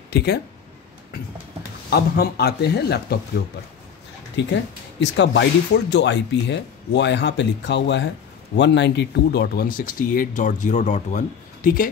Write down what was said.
ठीक है, अब हम आते हैं लैपटॉप के ऊपर। ठीक है, इसका बाय डिफ़ॉल्ट जो आईपी है वो यहाँ पे लिखा हुआ है 192.168.0.1। ठीक है,